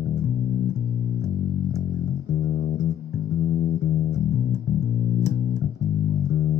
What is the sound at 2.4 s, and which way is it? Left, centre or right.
Music, left.